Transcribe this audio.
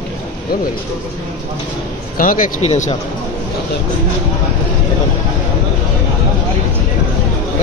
Don't worry. कहाँ का experience है आपका?